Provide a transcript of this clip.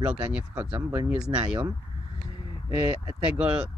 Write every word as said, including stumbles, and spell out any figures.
Bloga nie wchodzą, bo nie znają tego.